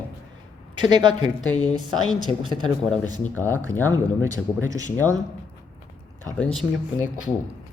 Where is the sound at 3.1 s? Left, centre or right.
Left.